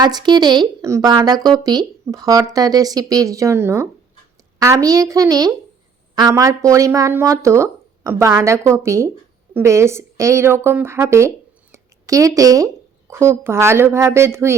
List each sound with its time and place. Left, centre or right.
0.0 s a woman's voice: centre